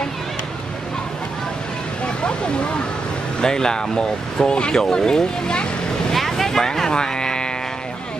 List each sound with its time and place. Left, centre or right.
2.2 s a sound: centre
3.3 s speech: centre
6.1 s vehicle: centre